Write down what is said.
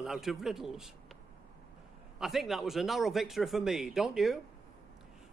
Out of riddles. I think that was a narrow victory for me, don't you?